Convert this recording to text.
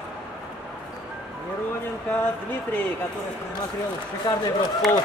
Мироненко Дмитрий, который посмотрел шикарную игру в.